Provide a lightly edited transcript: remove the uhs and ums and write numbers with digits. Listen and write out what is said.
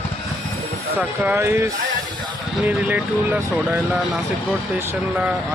सकाळी मी रिलेटिव्हला सोडायला नाशिक रोड स्टेशनला.